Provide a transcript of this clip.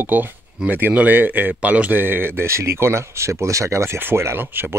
Metiéndole palos de silicona se puede sacar hacia afuera, ¿no? Se puede.